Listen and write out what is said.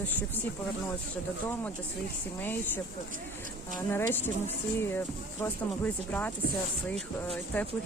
Щоб всі повернулися вже додому, до своїх сімей, щоб нарешті ми всі просто могли зібратися в своїх теплих.